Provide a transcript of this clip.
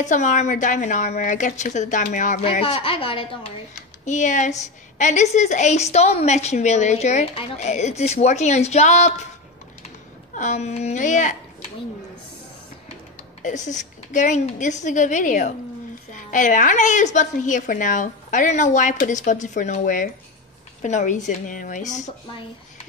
Some armor, diamond armor. I got to check the diamond armor. I got it. Don't worry. Yes. And this is a stone matching villager. Wait, I don't. It's just working on his job. Yeah. Wings. This is a good video. Wings, Anyway, I'm gonna leave this button here for now. I don't know why I put this button for nowhere. For no reason, anyways. I'm gonna put my.